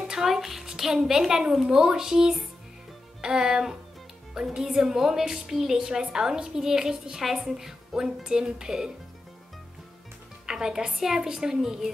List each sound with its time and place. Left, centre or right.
0.0 s a sound: centre
0.7 s a woman's voice: centre
10.4 s a woman's voice: centre